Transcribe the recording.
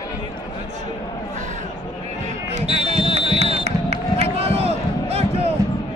Dai, dai, dai, dai, dai, Paolo, occhio!